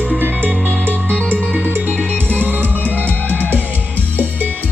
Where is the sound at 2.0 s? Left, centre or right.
Left.